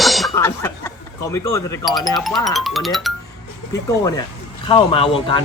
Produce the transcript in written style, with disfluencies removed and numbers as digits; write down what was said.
ของพี่โก้ธนกรนะครับว่าวันเนี้ย พี่โก้เนี่ยเข้ามาวงการ